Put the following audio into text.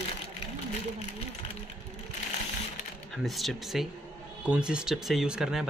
हम इस स्ट्रिप से, कौन सी स्ट्रिप से यूज़ करना है?